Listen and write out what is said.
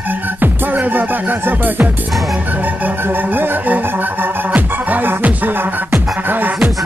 Forever back and so again. Ice machine, ice machine.